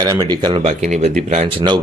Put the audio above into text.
Paramedical બાકીની બધી branch નવ.